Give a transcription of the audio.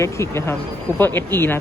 Electric นะครับ Cooper SE นะ